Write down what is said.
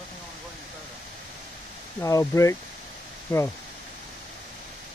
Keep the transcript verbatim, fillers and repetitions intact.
I'll break. Well,